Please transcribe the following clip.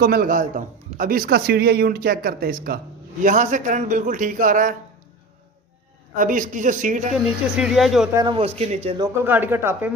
को मैं लगा देता हूँ। अभी इसका CDI unit check करते हैं। इसका यहाँ से करंट बिल्कुल ठीक आ रहा है। अभी इसकी जो सीट के नीचे CDI जो होता है ना, वो उसके नीचे लोकल गाड़ी का टापे में।